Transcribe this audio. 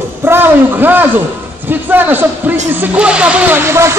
Правую к газу. Специально, чтобы секундно было, не бросать.